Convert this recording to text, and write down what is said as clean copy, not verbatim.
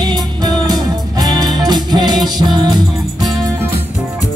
No education.